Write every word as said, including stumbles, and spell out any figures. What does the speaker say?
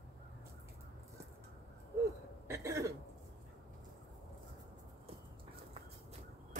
Whew.